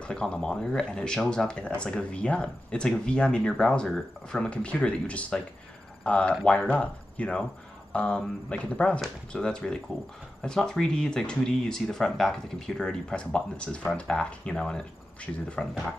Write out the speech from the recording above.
Click on the monitor and it shows up as like a VM. It's like a VM in your browser from a computer that you just like wired up, you know, like in the browser. So that's really cool. It's not 3D, it's like 2D. You see the front and back of the computer and you press a button that says front back, you know, and it shows you the front and back.